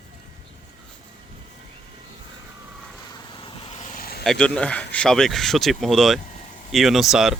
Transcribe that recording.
একজন সাবেক সচিব মহোদয় ইউএনও স্যার।